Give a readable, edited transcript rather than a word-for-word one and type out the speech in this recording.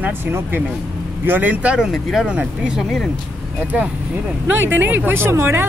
Sino que me violentaron, me tiraron al piso, miren, acá, miren. No, y tenés el cuello morado.